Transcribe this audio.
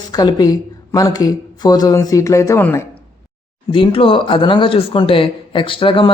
కలిపి మనకి 4000 సీట్లు అయితే ఉన్నాయి. దీంట్లో అదనంగా చూసుకుంటే ఎక్స్ట్రాగా.